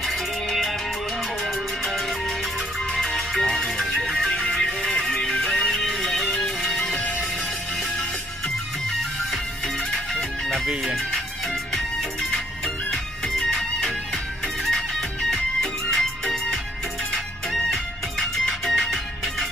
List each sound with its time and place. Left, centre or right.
0.0 s music: centre
9.3 s music: centre